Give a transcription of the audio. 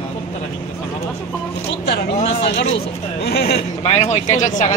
取ったらみんな下がろうぞ。前の方一回ちょっと下が。